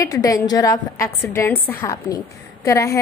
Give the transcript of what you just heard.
Danger of accidents happening. कह रहा है।